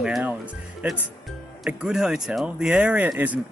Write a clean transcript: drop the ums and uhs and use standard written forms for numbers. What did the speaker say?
Hours. It's a good hotel. The area isn't